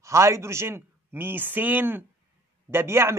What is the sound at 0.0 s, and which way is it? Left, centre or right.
A man's voice, right.